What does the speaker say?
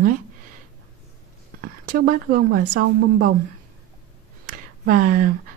ấy, trước bát hương và sau mâm bồng. Và